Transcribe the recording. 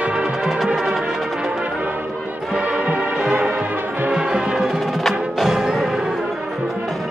(no speech)